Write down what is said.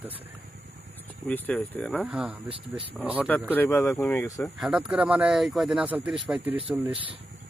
20 টাকা 20 টাকা না? হ্যাঁ, 20 20। হঠাৎ করে বাজার কমে গেছে। হঠাৎ করে মানে এই কয়দিন আসল 30 35 40।